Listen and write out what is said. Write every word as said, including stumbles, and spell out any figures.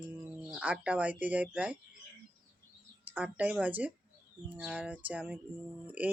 আটটা বাজতে যায়, প্রায় আটটাই বাজে। আর হচ্ছে আমি এই।